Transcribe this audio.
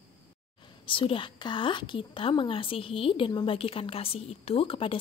Sudahkah kita mengasihi dan membagikan kasih itu kepada